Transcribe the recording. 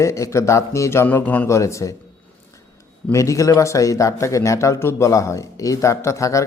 একটা দাঁত নিয়ে জন্মগ্রহণ করেছে। মেডিকেলের ভাষায় এই দাঁতটাকে ন্যাটাল টুথ বলা হয়। এই দাঁতটা থাকার